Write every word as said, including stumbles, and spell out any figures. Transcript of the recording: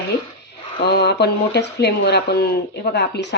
आहे. आपण मोठ्याच फ्लेमवर आपण हे बघा आपली.